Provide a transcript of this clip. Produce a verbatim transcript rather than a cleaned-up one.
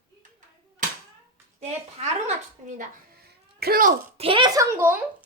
네, 바로 맞췄습니다. 클로 대성공!